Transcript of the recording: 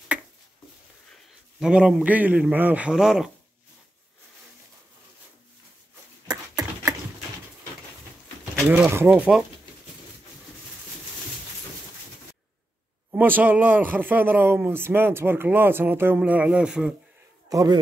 دابا راهم مقيلين مع الحرارة. هذه راه خروفه وما شاء الله الخرفان راهم سمان تبارك الله، تنعطيهم الأعلاف طبيعية.